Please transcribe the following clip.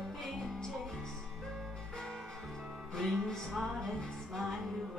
It takes brings heartaches my way.